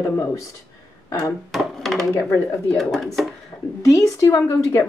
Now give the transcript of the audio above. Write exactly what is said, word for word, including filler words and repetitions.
The most, um, and then get rid of the other ones. These two I'm going to get